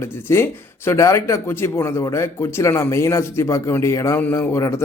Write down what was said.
கிடச்சிச்சு. ஸோ டேரெக்டாக கொச்சி போனதோட கொச்சியில் நான் மெயினாக சுற்றி பார்க்க வேண்டிய இடம்னு ஒரு இடத்த.